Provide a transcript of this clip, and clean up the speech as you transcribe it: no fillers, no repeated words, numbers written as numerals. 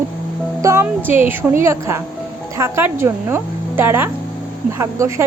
উত্তম যে শনিরেখা থাকার জন্য তারা ভাগ্যশালী।